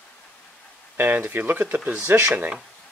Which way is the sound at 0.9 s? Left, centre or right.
Right.